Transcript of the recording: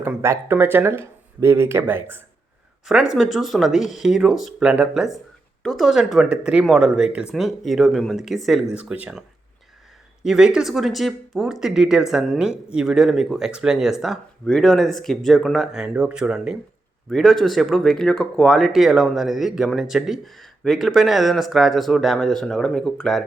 Welcome back to my channel BVK Bikes. Friends, మీరు చూస్తున్నది hero Splendor plus 2023 model వెహికల్స్ని ఈరోజు మీ ముందుకి సేల్కి తీసుకొచ్చాను. ఈ వెహికల్స్ గురించి పూర్తి డీటెయిల్స్ అన్నీ ఈ వీడియోలో మీకు ఎక్స్ప్లెయిన్ చేస్తా. వీడియో అనేది స్కిప్ చేయకుండా ఎండ్ వరకు చూడండి. వీడియో చూసేప్పుడు వెహికల్ యొక్క క్వాలిటీ ఎలా ఉందనేది గమనించండి. వెహికల్ పైన ఏదైనా స్క్రాచెస్, డ్యామేజెస్ ఉన్నా కూడా మీకు క్లారిటీ.